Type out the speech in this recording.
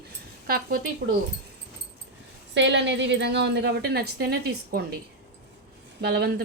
కాకపోతే ఇప్పుడు సేల్ అనేది ఈ విధంగా ఉంది కాబట్టి నచ్చితేనే తీసుకోండి, బలవంతం.